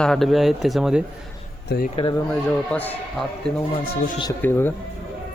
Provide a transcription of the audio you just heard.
6 डबे आहेत त्याच्यामध्ये. तर एका डब्यामध्ये जवळपास 8 ते 9 माणसं बसू शकते बघा.